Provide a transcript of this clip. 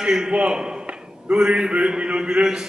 Involved during the inauguration.